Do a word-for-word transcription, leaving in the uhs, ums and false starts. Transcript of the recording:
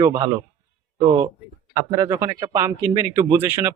ভালো। তো আপনারা যখন একটা পাম্প কিনবেন, একটু বুঝে শুনে।